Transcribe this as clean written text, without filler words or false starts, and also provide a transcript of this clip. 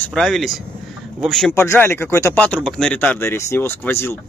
Справились. В общем, поджали какой-то патрубок на ретардере, с него сквозил.